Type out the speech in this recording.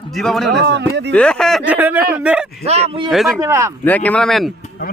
জিবা বনি ওলাইছে। দে, দে, দে। এই যে, দে, কেমেৰামেন।